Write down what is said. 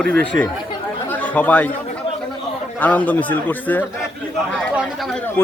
পরিবেশে সবাই আনন্দ মিছিল করছে।